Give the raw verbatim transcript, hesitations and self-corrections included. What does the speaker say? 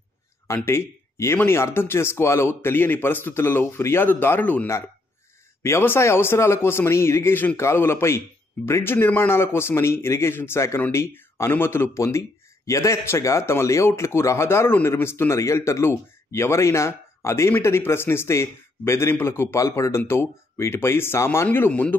అంటే ఏమని అర్థం చేసుకోవాలో తెలియని పరిస్థితులలో ఫిర్యాదుదారులు ఉన్నారు. వ్యవసాయ అవసరాల కోసమని ఇరిగేషన్ కాలువలపై బ్రిడ్జ్ నిర్మాణాల కోసమని ఇరిగేషన్ శాఖ నుండి అనుమతులు పొంది యథేచ్ఛగా తమ లేఅవుట్లకు రహదారులు నిర్మిస్తున్న రియల్టర్లు ఎవరైనా అదేమిటని ప్రశ్నిస్తే బెదిరింపులకు పాల్పడడంతో వీటిపై సామాన్యులు ముందు.